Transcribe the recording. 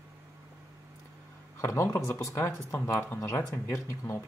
Хронограф запускается стандартно нажатием верхней кнопки.